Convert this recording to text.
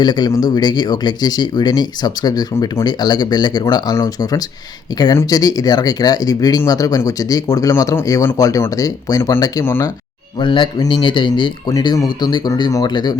వీడియోకి వెళ్ళే ముందు వీడియోకి ఒక క్లిక్ చేసి వీడియోని సబ్స్క్రైబ్ చేసుకుని పెట్టుకోండి. అలాగే బెల్ ఐకాన్ కూడా ఆన్లో ఉంచుకోండి ఫ్రెండ్స్. ఇక్కడ కనిపించేది ఇది ఎర్రకిక్ర. ఇది బ్రీడింగ్ మాత్రమే పనికొచ్చేది. కోడిపిల్ల మాత్రం A1 quality ఉంటుంది. పోయిన పండక్కి మొన్న 1 lakh winning అయితే అయింది. కొన్నిటిది ముగుతుంది, కొన్నిటిది మొగట్లేదు.